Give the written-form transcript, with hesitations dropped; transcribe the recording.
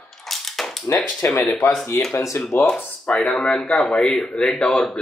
next है मेरे पास ये पेंसिल बॉक्स स्पाइडरमैन का, वाइट, रेड और